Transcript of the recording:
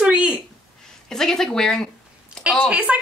Sweet. It's like wearing. It tastes like